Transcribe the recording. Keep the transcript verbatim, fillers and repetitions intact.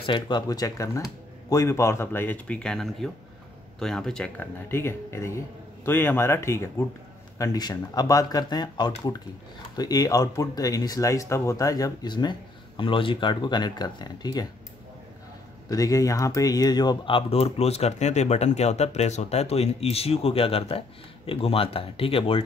Side को आपको check करना है, कोई भी power supply H P Canon की हो तो यहाँ पे चेक करना है, ठीक है। ये देखिए, तो ये हमारा ठीक है, गुड कंडीशन में। अब बात करते हैं आउटपुट की। तो ये आउटपुट इनिशियलाइज तब होता है जब इसमें हम लॉजिक कार्ड को कनेक्ट करते हैं, ठीक है। तो देखिए यहाँ पे ये जो अब आप डोर क्लोज करते हैं तो ये बटन क्या होता है, प्रेस होता है, तो इन ई सी यू को क्या करता है, ये घुमाता है, ठीक है। वोल्ट।